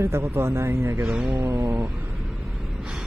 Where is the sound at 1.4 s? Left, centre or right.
Right.